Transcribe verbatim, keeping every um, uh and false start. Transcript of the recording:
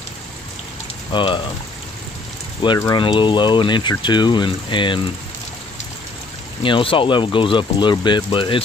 Uh, let it run a little low, an inch or two, and, and you know, salt level goes up a little bit, but it's